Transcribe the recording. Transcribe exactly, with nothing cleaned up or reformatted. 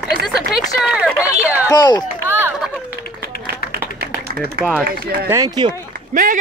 Is this a picture or a video? Both. Oh. Che pazzo. Thank you. Megan!